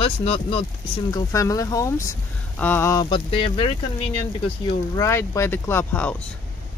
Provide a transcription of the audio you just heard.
Not single family homes, but they are very convenient because you're right by the clubhouse.